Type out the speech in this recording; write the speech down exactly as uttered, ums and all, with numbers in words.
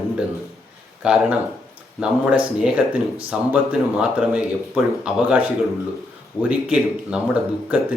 ഉണ്ടെന്ന്. കാരണം നമ്മുടെ സ്നേഹത്തിനും സമ്പത്തിനും മാത്രമേ എപ്പോഴും അവകാശികളുള്ളൂ. ഒരിക്കലും നമ്മുടെ ദുഃഖത്തിന്.